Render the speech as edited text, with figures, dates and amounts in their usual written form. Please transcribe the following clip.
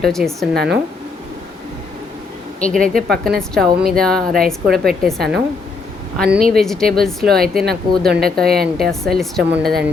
చేస్తున్నాను. ఇక్కడైతే పక్కన స్టవ్ మీద రైస్ కూడా పెట్టేశాను. అన్ని వెజిటేబుల్స్లో అయితే నాకు దొండకాయ అంటే అస్సలు ఇష్టం ఉండదండి.